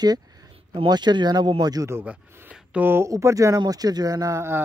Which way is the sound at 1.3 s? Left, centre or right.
Right.